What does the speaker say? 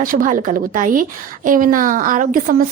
శుభాలు కలుగుతాయి. ఏమైనా ఆరోగ్య సమస్యలు.